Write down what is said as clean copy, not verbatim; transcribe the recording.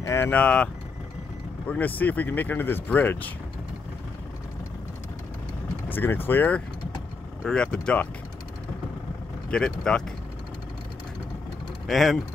And we're gonna see if we can make it under this bridge. Is it gonna clear? Or we have to duck? Get it? Duck. And